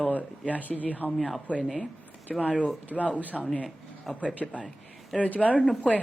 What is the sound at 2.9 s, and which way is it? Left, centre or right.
Speech, left.